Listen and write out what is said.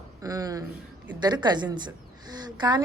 ఇద్దరు కజిన్స్. కానీ.